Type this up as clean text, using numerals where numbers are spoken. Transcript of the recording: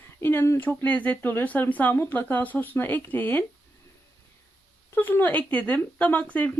İnanın çok lezzetli oluyor. Sarımsağı mutlaka sosuna ekleyin. Tuzunu ekledim. Damak zevkine.